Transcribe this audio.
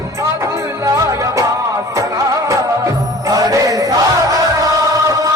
अगला या बासरा. हरे.